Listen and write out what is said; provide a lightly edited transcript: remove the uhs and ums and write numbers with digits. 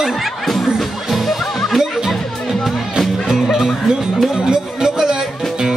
นุกก็เลย